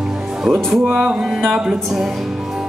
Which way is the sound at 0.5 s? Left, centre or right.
Centre.